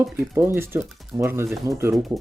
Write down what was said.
І повністю можна зігнути руку.